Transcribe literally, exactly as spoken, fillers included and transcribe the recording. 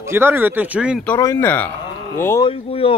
기다리고 있더니 주인 따로 있네. 어이구요.